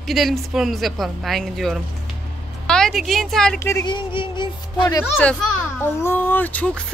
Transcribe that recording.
Gidelim sporumuzu yapalım. Ben gidiyorum. Haydi giyin terlikleri, giyin giyin giyin, spor yapacağız. Allah çok.